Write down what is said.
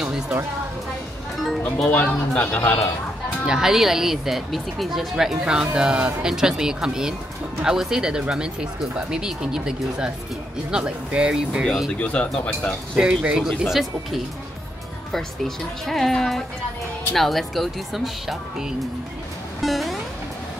Of this store? Number one, Nagahara. Yeah, highly likely is that basically it's just right in front of the entrance when you come in. I would say that the ramen tastes good, but maybe you can give the gyoza a skip. It's not like very, very... Yeah, the gyoza, not my style. Very, very good. It's just okay. First station checked. Now let's go do some shopping.